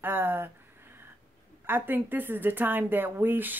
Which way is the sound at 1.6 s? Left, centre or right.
Right.